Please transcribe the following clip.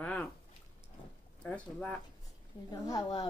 Wow. That's a lot. You know how.